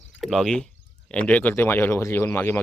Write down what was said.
Doggy enjoy करते माझ्याबरोबर येऊन मागे मागे.